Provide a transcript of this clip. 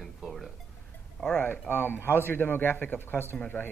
In Florida. All right. How's your demographic of customers right here?